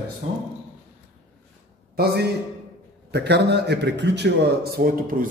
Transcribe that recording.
Тази пекарна е приключила своето производство.